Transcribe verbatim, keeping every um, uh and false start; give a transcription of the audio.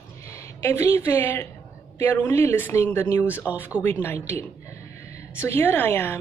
Everywhere we are only listening the news of COVID nineteen. So here I am.